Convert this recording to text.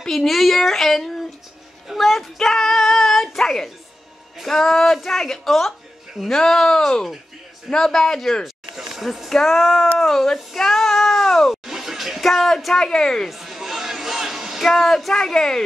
Happy New Year and let's go Tigers! Go Tigers! Oh, no! No Badgers! Let's go! Let's go! Go Tigers! Go Tigers!